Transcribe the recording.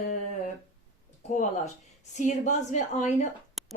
Kovalar. Sihirbaz ve ayna.